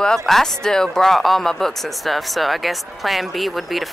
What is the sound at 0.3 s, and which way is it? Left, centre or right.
Speech, centre.